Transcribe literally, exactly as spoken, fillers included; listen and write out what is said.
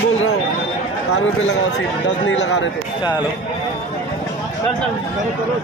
बोल रहा हूँ चार रुपये लगाओ सीट, दस नहीं लगा रहे तो। चलो।